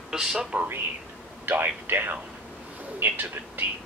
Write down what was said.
The submarine dived down into the deep.